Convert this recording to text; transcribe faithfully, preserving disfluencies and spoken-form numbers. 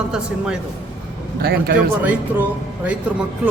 ಅಂತ ಸಿನಿಮಾ ಇದು. ಡ್ರ್ಯಾಗನ್. ಪ್ರತಿಯೊಬ್ಬ ರೈತರು, ರೈತರ ಮಕ್ಕಳು.